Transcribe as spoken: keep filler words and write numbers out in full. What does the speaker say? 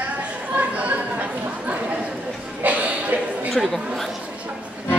Entschuldigung.